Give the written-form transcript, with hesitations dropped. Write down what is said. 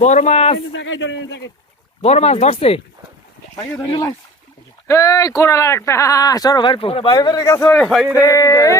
বড় মাছ, বড় মাছ ধরছে। এই কোরালার একটা সরো ভাই। বাইরের কাছে ভাই।